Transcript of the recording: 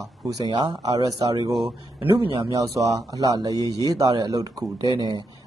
ဟူစိန်ဟာ အာရပ်စာတွေကို အနုပညာမြောက်စွာ အလှလက်ရေးရေးသားတဲ့အလုပ်တစ်ခုတည်းနဲ့